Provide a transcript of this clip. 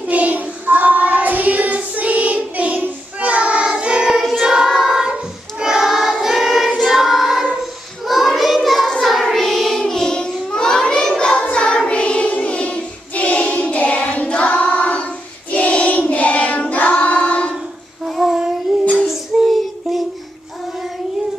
Are you sleeping, Brother John? Brother John? Morning bells are ringing, morning bells are ringing. Ding dang dong, ding dang dong. Are you sleeping? Are you